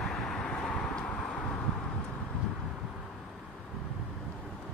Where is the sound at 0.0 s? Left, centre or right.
Centre.